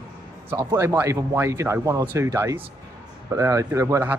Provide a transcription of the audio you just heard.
So I thought they might even waive, you know, 1 or 2 days, but they weren't happy.